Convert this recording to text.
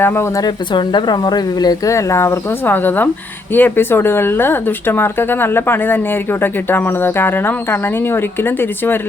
വരാൻ പോകുന്ന ഒരു എപ്പിസോഡിന്റെ പ്രൊമോ റിവ്യൂവിലേക്ക് എല്ലാവർക്കും സ്വാഗതം. ഈ എപ്പിസോഡുകളിൽ ദുഷ്ടന്മാർക്കൊക്കെ നല്ല പണി തന്നെയായിരിക്കും കേട്ടോ കിട്ടാൻ പോണത്. കാരണം കണ്ണൻ ഇനി ഒരിക്കലും തിരിച്ചു വരില്ല.